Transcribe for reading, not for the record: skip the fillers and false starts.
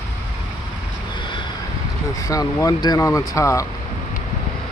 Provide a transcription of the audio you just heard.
I found one dent on the top.